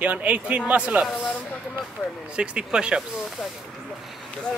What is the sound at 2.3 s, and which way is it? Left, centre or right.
Speech, right.